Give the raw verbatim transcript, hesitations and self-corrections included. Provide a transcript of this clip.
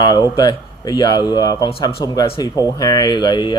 Rồi ok, bây giờ con Samsung Galaxy Fold hai lại.